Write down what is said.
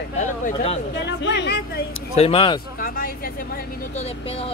Dale, pues, Que lo fue esto, dice. Seis más. Cama, y si hacemos el minuto de pedo.